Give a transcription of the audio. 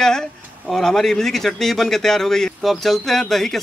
है और हमारी इमली की चटनी ही बन के तैयार हो गई है। तो अब चलते हैं दही के।